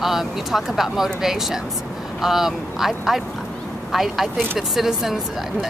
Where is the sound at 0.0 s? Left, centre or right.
Centre.